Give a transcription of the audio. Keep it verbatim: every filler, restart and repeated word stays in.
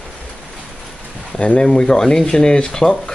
And then we got an engineer's clock.